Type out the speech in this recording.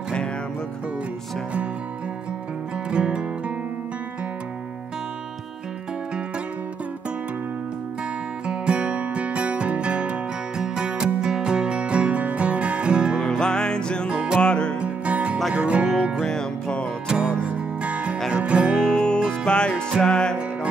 Pamlico Sound. Well, her line's in the water like her old grandpa taught her, and her pole's by her side.